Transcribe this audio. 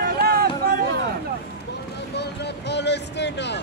Wolna, wolna Palestyna!